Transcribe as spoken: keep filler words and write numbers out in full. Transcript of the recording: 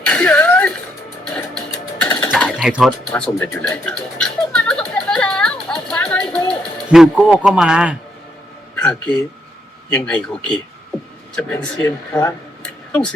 จ่ายไทยทศ พระสมเด็จอยู่ไหน ฮิวโก้ก็มา พระเกยังไงก็เกจะเป็นเซียนพระต้อง